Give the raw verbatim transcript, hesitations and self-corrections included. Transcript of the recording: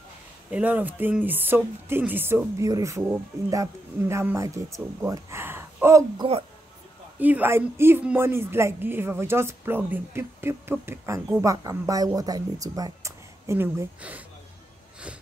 A lot of things is so things is so beautiful in that in that market. Oh God, oh God. If I if money is like leave, I will just plug them, peep, peep, peep, peep, and go back and buy what I need to buy. Anyway.